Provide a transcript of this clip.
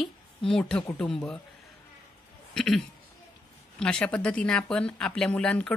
मोठं कुटुंब. अशा पद्धतीनं आपण आपल्या मुलांकडून.